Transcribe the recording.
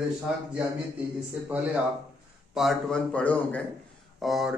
निर्देशांक ज्यामिति, इससे पहले आप पार्ट 1 पढ़े होंगे और।